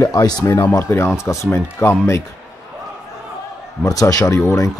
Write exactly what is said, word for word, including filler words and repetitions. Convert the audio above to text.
Այս մենամարտերը անցկացվում են K մեկ մրցաշարի օրենքով։